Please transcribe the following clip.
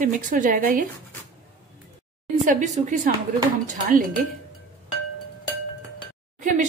Mix हो जाएगा ये। इन सभी सूखी सामग्री को हम छान लेंगे। सूखे।